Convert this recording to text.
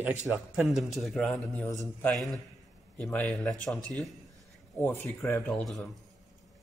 Actually like pinned him to the ground and he was in pain, he may latch onto you, or if you grabbed hold of him.